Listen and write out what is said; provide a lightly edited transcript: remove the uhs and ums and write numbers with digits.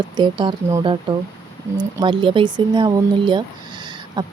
കൃത്യമായിട്ട് അറിഞ്ഞൂടാ കേട്ടോ. വലിയ പൈസ ഒന്നും ആവുമൊന്നുമില്ല.